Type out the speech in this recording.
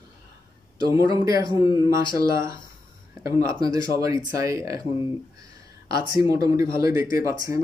তো মোটামুটি এখন মাশাআল্লাহ, এখন আপনাদের সবার ইচ্ছায় এখন আছি মোটামুটি ভালোই, দেখতেই পাচ্ছেন।